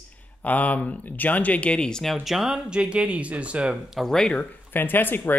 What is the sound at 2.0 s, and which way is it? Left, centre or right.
Speech, centre.